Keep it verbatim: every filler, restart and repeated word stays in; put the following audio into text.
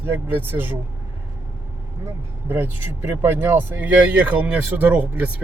Як, блядь, сижу. Ну, блядь, чуть приподнялся. И я ехал, у меня всю дорогу, блядь,